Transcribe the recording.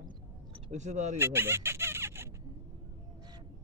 رشتے دار ای اے ساڈا۔